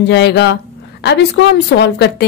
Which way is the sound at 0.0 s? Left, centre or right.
Left.